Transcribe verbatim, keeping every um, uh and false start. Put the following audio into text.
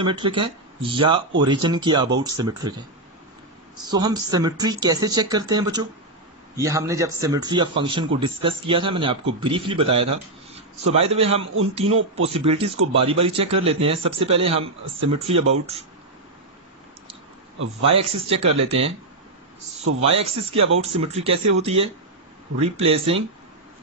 Symmetric है या origin के अबाउट सिमेट्रिक है। सो, हम सिमेट्री कैसे चेक करते हैं बच्चों? ये हमने जब symmetry of function को डिस्कस किया था, मैंने आपको ब्रीफली बताया था। सो by the way हम उन तीनों पॉसिबिलिटीज को बारी बारी चेक कर लेते हैं। सबसे पहले हम symmetry about y axis check कर लेते हैं। सो वाई एक्सिस के अबाउट सिमेट्री कैसे होती है? रिप्लेसिंग।